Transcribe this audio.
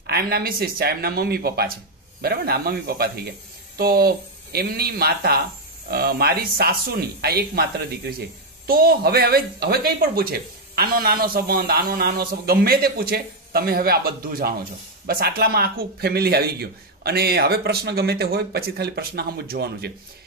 આ એમના મિસિસ છે, આ એમના મમ્મી પપ્પા છે, બરાબર ને? આ મમ્મી પપ્પા થઈ ગયા. તો એમની માતા મારી સાસુની આ એકમાત્ર દીકરી છે. તો હવે કંઈ પણ પૂછે, આનો નાનો સંબંધ, આનો નાનો સંબંધ, ગમે તે પૂછે, તમે હવે આ બધું જાણો છો. બસ આટલામાં આખું ફેમિલી આવી ગયું. અને હવે પ્રશ્ન ગમે તે હોય, પછી ખાલી પ્રશ્ન સામું જ જોવાનું છે.